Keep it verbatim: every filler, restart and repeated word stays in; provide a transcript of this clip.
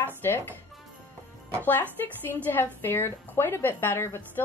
Plastic. Plastic seemed to have fared quite a bit better, but still